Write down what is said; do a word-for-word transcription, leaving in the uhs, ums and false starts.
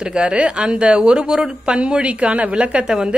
இருக்காரு. அந்த ஒரு பொருள் பன்மொழிக்கான விளக்கத்தை வந்து.